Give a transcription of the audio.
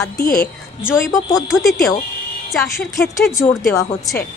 দিয়ে জৈব পদ্ধতিতেও চাষের ক্ষেত্রে জোর দেওয়া হচ্ছে।